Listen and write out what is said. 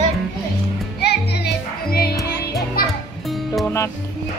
Donut.